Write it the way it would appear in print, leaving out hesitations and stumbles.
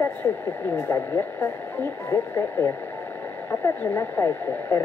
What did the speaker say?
56,3 МГц и ГТС, а также на сайте.